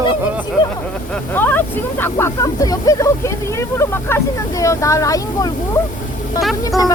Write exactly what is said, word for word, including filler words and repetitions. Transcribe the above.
지금 아 지금 자꾸 아까부터 옆에서 계속 일부러 막 하시는데요. 나 라인 걸고. 손님들.